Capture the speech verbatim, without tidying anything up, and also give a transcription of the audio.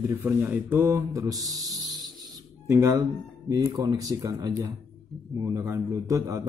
Drivernya itu, terus tinggal dikoneksikan aja menggunakan Bluetooth atau.